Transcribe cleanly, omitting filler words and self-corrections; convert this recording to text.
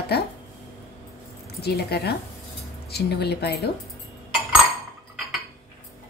జీలకర్ర, చిన్న ఉల్లిపాయలు.